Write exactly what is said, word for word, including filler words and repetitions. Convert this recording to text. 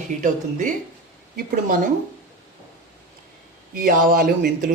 Heat అవుతుంది. ఇప్పుడు మనం ఈ ఆవాలు, మెంతులు.